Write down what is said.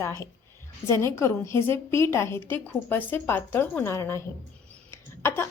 आहे, जेणेकरून हे जे पीठ आहे ते खूप असे पातळ होणार नाही. आता.